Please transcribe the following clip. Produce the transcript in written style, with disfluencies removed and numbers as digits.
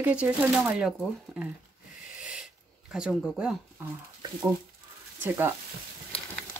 뜨개질 설명하려고 가져온 거고요. 그리고 제가